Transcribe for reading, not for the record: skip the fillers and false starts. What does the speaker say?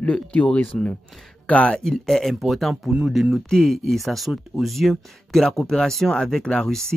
Le terrorisme. Car il est important pour nous de noter, et ça saute aux yeux, que la coopération avec la Russie.